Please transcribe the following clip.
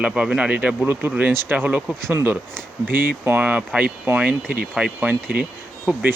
পাবেন। আর এটা ব্লুটুথ রেঞ্জটা হলো খুব সুন্দর, V 5.3, 5.3 খুব বেশি।